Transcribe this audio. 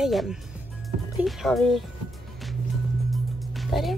Hjem. Vi har vi der, ja.